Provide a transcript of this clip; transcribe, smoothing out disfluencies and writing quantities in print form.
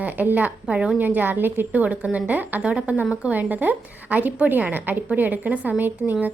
എല്ലാ പഴവും ഞാൻ ജാറിലേക്ക് ഇട്ട് കൊടുക്കുന്നുണ്ട്. അതോടൊപ്പം നമുക്ക് വേണ്ടത് അരിപ്പൊടിയാണ്. അരിപ്പൊടി എടുക്കുന്ന സമയത്ത് നിങ്ങൾക്ക്